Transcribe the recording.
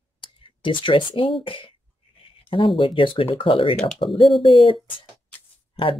Distress ink, and I'm just going to color it up a little bit. Add